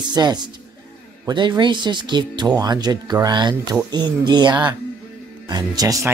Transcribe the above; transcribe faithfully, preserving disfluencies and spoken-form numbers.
Racist. Would a racist give two hundred grand to India? And just like